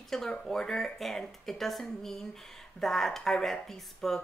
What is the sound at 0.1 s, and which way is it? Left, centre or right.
Speech, centre.